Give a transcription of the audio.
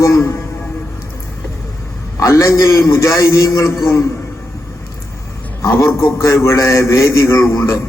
അല്ലെങ്കിൽ മുജാഹിദീങ്ങൾക്കും അവർക്കൊക്കെ ഇവിടെ വേദികൾ ഉണ്ട്.